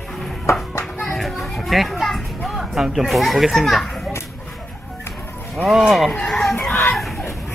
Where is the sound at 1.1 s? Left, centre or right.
Centre.